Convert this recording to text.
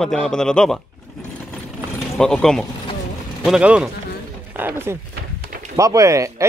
Te van a poner los dos, va. ¿O cómo? ¿Una cada uno? Ah, pues sí. Va pues.